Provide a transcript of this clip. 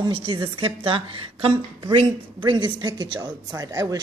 Mich dieses Zepter. Come, bring this package outside. I will.